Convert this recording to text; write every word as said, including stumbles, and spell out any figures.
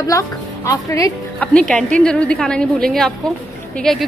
Block. After it अपनी canteen जरूर दिखाना नहीं भूलेंगे आपको, ठीक है, क्योंकि।